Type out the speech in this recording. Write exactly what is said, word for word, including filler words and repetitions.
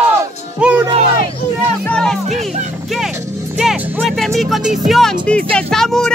Uno. Skill que te muestre mi condición, dice Samurai.